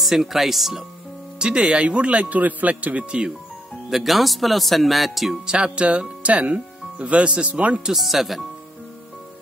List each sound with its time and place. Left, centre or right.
0.0 s speech: centre
1.4 s speech: centre
3.9 s speech: centre
5.5 s speech: right
7.9 s speech: centre